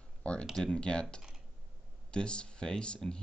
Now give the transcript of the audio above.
Or it didn't get this face in here.